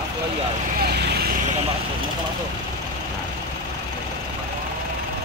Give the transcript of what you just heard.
Bakso lagi ya. Makan bakso, makan bakso. Nah.